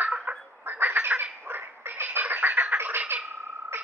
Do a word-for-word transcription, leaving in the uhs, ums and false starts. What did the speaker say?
(no speech)